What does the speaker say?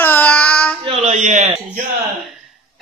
了啊！掉了耶！你看。